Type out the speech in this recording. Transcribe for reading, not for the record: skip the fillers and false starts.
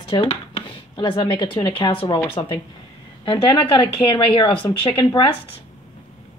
Too, unless I make a tuna casserole or something. And then I got a can right here of some chicken breast.